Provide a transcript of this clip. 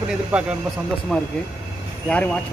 எதிர்பார்க்க ரொம்ப சந்தோஷமாக இருக்குது. யாரும் வாட்ச்.